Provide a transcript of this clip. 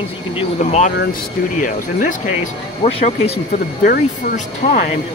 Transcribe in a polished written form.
Things that you can do with the modern studios. In this case, we're showcasing for the very first time